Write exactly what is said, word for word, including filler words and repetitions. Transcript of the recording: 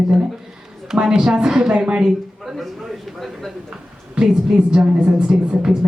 ಇದ್ದೇನೆ. ಮಾನ್ಯ ಶಾಸಕರು ದಯಮಾಡಿ, please, please join us on stage, sir, please.